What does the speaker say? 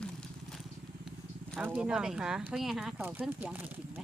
เอาพี่น้องค่ะ พ่อใหญ่หาข้าวเทิงเตียงให้กินไหม